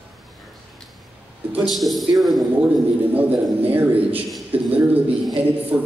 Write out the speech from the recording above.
It puts the fear of the Lord in me to know that a marriage could literally be headed for